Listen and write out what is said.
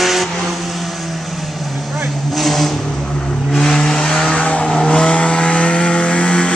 Right.